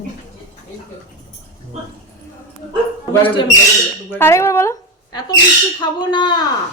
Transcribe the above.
আরেকবার বলো। এত মিষ্টি খাবো না।